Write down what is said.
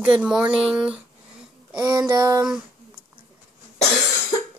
Good morning, and.